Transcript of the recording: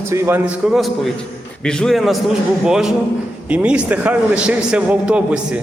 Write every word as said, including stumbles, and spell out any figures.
Цю євангельську розповідь. Біжу я на службу Божу, і мій стихар лишився в автобусі.